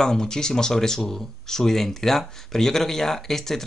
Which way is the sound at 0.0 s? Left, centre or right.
Left.